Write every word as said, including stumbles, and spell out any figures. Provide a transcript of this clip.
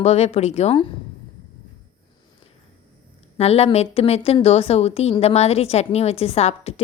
ரொம்பவே பிடிக்கும். நல்லா மெத்து மெத்துன்னு தோசை ஊற்றி இந்த மாதிரி சட்னி வச்சு சாப்பிட்டுட்டு.